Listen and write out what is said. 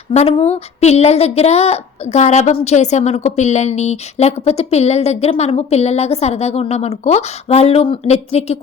మనము పిల్లల దగ్గర గారాబం చేసామనుకో పిల్లల్ని, లేకపోతే పిల్లల దగ్గర మనము పిల్లల్లాగా సరదాగా ఉన్నామనుకో, వాళ్ళు నెత్తినెక్కి.